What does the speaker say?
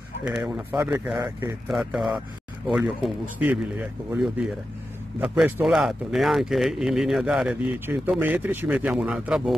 è una fabbrica che tratta olio combustibili, ecco, voglio dire. Da questo lato, neanche in linea d'aria di 100 metri, ci mettiamo un'altra bomba.